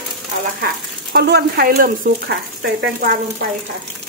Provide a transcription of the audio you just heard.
เอาละค่ะ พอร่วนไข่เริ่มสุกค่ะ ใส่แตงกวาลงไปค่ะ